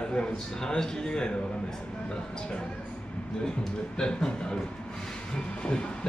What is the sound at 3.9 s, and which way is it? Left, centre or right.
Speech, centre.